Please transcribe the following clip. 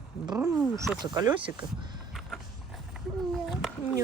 Бррр, що це, колесико? Ні. Ні.